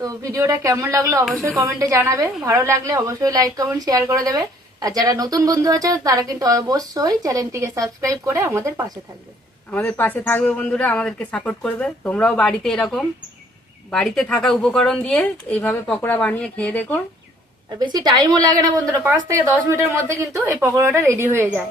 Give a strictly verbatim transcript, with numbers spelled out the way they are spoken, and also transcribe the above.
তো ভিডিওটা কেমন লাগলো অবশ্যই কমেন্টে জানাবে, ভালো লাগলে অবশ্যই like comment share করে দেবে। আর যারা নতুন বন্ধু আছে তারা কিন্তু অবশ্যই চ্যানেলটিকে সাবস্ক্রাইব করে আমাদের পাশে থাকবে। আমাদের পাশে থাকবে বন্ধুরা, আমাদেরকে সাপোর্ট করবে। তোমরাও বাড়িতে এরকম বাড়িতে থাকা উপকরণ দিয়ে এইভাবে পকোড়া বানিয়ে খেয়ে দেখো। আর বেশি টাইমও লাগে না বন্ধুরা, পাঁচ থেকে দশ মিনিটের মধ্যে কিন্তু এই পকোড়াটা রেডি হয়ে যায়।